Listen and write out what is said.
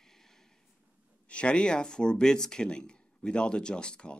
Sharia forbids killing without a just cause.